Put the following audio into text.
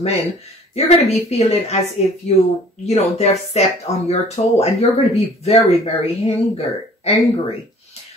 Men, you're going to be feeling as if they've stepped on your toe, and you're going to be very, very angry.